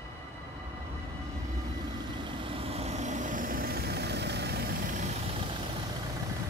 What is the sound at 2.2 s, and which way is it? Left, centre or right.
Vehicle, right.